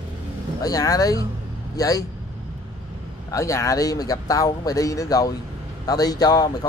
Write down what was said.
Ở nhà đi. Vậy? Ở nhà đi, mày gặp tao cũng mày đi nữa rồi. Tao đi cho mày khỏi.